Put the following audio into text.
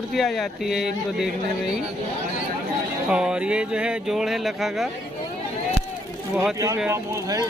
आ जाती है इनको देखने में ही। और ये जो है जोड़ है लखा का, बहुत ही प्यारा।